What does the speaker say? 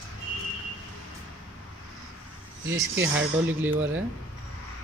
ये इसके hydraulic liver है।